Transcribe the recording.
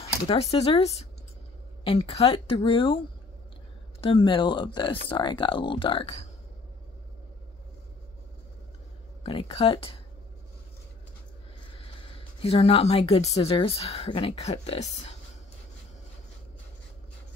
With our scissors and cut through the middle of this. Sorry, I got a little dark. I'm gonna cut. These are not my good scissors. We're gonna cut this.